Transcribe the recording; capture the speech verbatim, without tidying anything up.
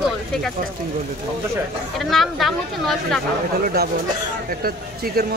Gold, ঠিক আছে। ফার্স্টিং gold. এটার নাম দাম হচ্ছে নয়শো টাকা। এটা হলো ডাবল, একটা চিকের।